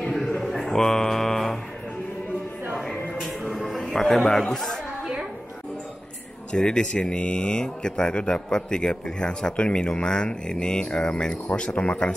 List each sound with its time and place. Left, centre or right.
0.0 s a sound: centre
2.8 s music: centre
4.2 s speech: centre
6.5 s speech: centre